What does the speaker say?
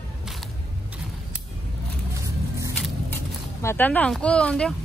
Matando zancudo, ¿dónde?